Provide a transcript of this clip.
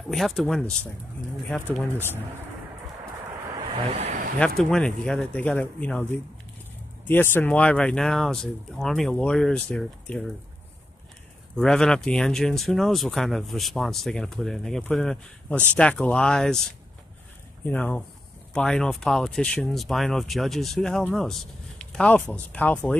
We have to win this thing. You know, we have to win this thing. Right? You have to win it. They gotta, you know, the DSNY right now is an army of lawyers. They're revving up the engines. Who knows what kind of response they're going to put in? They're going to put in a stack of lies, you know, buying off politicians, buying off judges. Who the hell knows? Powerful. It's a powerful